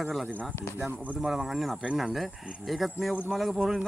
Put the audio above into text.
කරලා තියෙනවා. දැන් ඔබතුමාලා මං අන්න යනවා පෙන්නන්න. ඒකත් මේ ඔබතුමාලාගේ පොහොර වලින්.